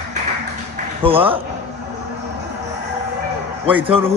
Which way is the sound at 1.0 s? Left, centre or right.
Centre.